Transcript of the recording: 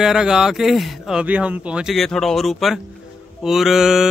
वगैरह गा के अभी हम पहुंच गए थोड़ा और ऊपर, और।